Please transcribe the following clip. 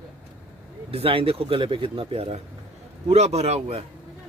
Design देखो गले पे कितना प्यारा है, पूरा भरा हुआ है।